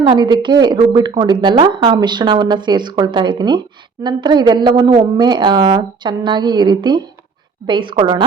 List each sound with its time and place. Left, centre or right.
0.0 s a woman's voice: centre